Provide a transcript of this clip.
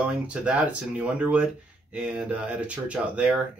Going to that, it's in New Underwood and at a church out there.